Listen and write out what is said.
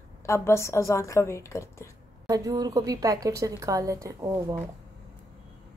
अब बस अजान का वेट करते हैं। खजूर को भी पैकेट से निकाल लेते हैं। ओ वाह।